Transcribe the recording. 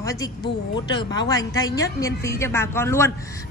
Có dịch vụ hỗ trợ bảo hành thay nhớt miễn phí cho bà con luôn.